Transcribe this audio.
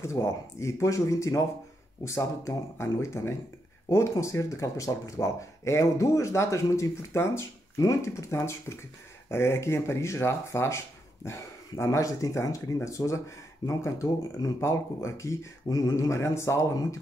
Portugal. E depois o 29, o sábado, então, à noite também, outro concerto de Carlos Pastor de Portugal. É duas datas muito importantes, porque aqui em Paris já faz há mais de 30 anos que Linda de Souza não cantou num palco aqui, numa grande sala muito.